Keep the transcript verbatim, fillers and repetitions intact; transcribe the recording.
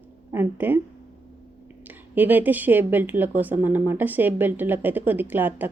అంతే. ఇవైతే షేప్ బెల్ట్ల కోసం అన్నమాట. షేప్ బెల్ట్లకు అయితే కొద్ది క్లాత్.